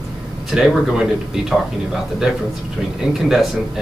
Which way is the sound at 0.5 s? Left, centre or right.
Centre.